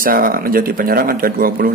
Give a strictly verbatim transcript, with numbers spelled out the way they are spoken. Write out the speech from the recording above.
Bisa menjadi penyerang ada dua puluh.